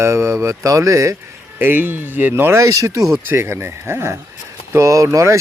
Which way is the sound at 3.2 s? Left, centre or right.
Right.